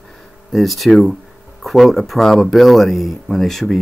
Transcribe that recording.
is to quote a probability when they should be